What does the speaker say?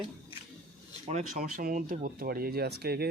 অনেক সমস্যার মধ্যে পড়তে পারি। এই যে আজকে একে।